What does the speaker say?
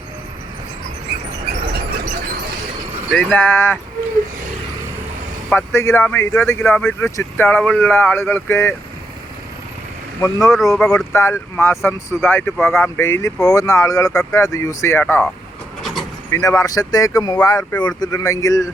പിന്നെ 10 kilometre 20 kilometre ചുറ്റളവുള്ള ആളുകൾക്ക് 300 രൂപ കൊടുത്താൽ മാസം സുഖമായിട്ട് പോകാം. ഡെയിലി പോകുന്ന ആളുകൾക്കൊക്കെ അത് യൂസ് ചെയ്യാം കേട്ടോ. പിന്നെ വർഷത്തേക്ക് 3000 റുപ്യ കൊടുത്തിട്ടുണ്ടെങ്കിൽ.